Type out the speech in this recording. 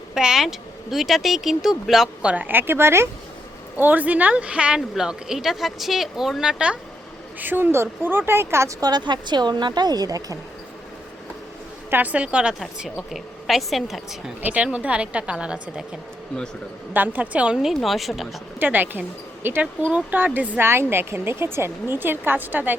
Pant দুইটাতেই কিন্তু block করা, একেবারে original hand block. এইটা থাকছে ওড়নাটা, সুন্দর পুরোটাই কাজ করা থাকছে ওড়নাটা। এই যে দেখেন টার্সেল করা থাকছে। ওকে, প্রাইস সেম থাকছে। হ্যাঁ। এটার মধ্যে আরেকটা কালার আছে দেখেন, 900 টাকা। দাম থাকছে অনলি 900 টাকা। 900 টাকা। এটা দেখেন, এটার পুরোটা ডিজাইন দেখেন, দেখেছেন নিচের কাজটা দেখেন।